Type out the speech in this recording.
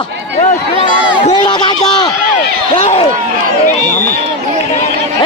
ಸ್ಪೀಡಾಗಿ.